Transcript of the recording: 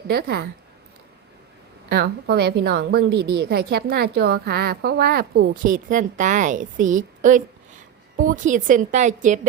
เด้อค่ะ เอาพ่อแม่พี่น้องเบิ่งดีๆค่ะแคปหน้าจอค่ะ เพราะว่าปู่ขีดเส้นใต้สี เอ้ย ปู่ขีดเส้นใต้7